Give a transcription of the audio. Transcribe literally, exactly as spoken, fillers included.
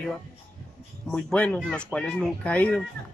Muy buenos, los cuales nunca he ido.